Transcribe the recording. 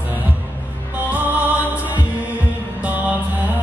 ตอนที่ยืนต่อแถ